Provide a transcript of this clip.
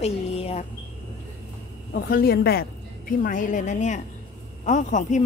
เปียก โอ้เขาเรียนแบบพี่ไม้เลยนะเนี่ย อ๋อของพี่